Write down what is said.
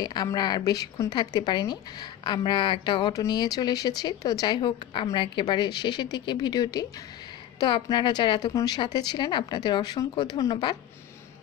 আমরা আর বেশিক্ষণ থাকতে পারিনি, আমরা একটা অটো নিয়ে চলে এসেছি। তো যাই হোক, আমরা একেবারে শেষের দিকে ভিডিওটি। তো আপনারা যারা এতক্ষণ সাথে ছিলেন আপনাদের অসংখ্য ধন্যবাদ।